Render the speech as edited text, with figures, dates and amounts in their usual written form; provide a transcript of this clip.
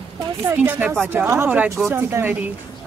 Իսկ ի՞նչն է պատճառը, որ այդ գործիքների